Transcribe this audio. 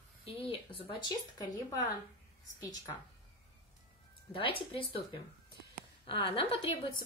и зубочистка, либо спичка. Давайте приступим. Нам потребуется